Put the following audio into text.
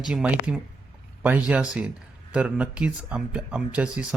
माहिती पाहिजे असेल तर नक्कीच आमच्याशी.